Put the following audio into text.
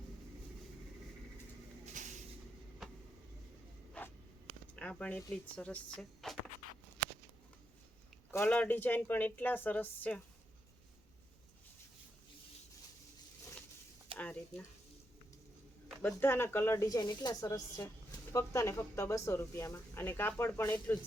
આ પણ એટલી જ સરસ છે. કલર ડિઝાઇન પણ એટલા સરસ છે. આ રીતના બધાના કલર ડિઝાઇન એટલા સરસ છે. ફક્ત ને ફક્ત 200 રૂપિયામાં અને કાપડ પણ એટલું જ.